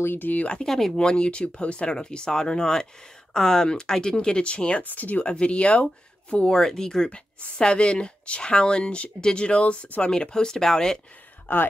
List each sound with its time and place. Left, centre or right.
0.2 s speech: left
0.7 s speech: centre
0.9 s speech: left
4.8 s speech: left
5.2 s speech: left
6.5 s speech: centre
11.4 s speech: left